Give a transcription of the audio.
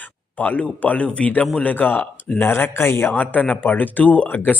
పలు పలు విధములుగా నరక యాతన పడుతూ.